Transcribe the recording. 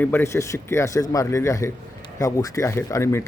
बरेचसे शिक्के असेच मारलेले आहेत. ह्या गोष्टी आहेत आणि.